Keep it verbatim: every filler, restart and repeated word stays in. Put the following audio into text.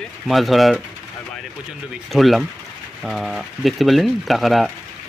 মাছ ধরার ধরলাম। দেখতে পেলেন কাকারা।